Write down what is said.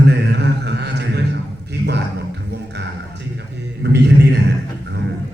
เลยนะ ครับจริงด้วยครับ พี่กวาดหมดทั้งวงการแล้ว จริงครับพี่ มันมีแค่นี้นะฮะ เอา